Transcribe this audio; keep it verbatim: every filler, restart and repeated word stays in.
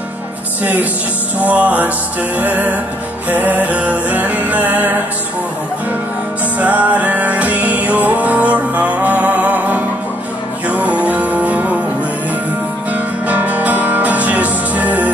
It takes just one step ahead of the next one. Suddenly you're on your way. Just to